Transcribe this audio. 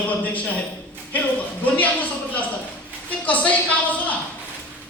अध्यक्ष आहेत. हे लोक दोन्ही आमच्या सपोर्टला असतात. ते कसंही काम असो ना.